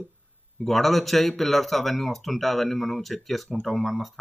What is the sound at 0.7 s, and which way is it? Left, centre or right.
Speech, centre.